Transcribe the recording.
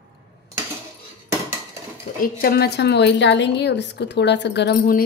तो 1 चम्मच हम ऑयल डालेंगे और इसको थोड़ा सा गर्म होने।